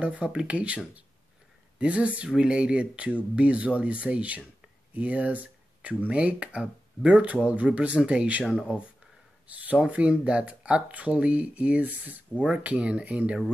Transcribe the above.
Of applications. This is related to visualization, is to make a virtual representation of something that actually is working in the